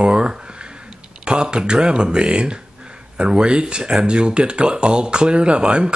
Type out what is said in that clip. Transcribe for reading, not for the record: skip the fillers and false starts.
Or pop a Dramamine and wait, and you'll get all cleared up. I'm